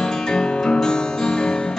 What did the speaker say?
(no speech)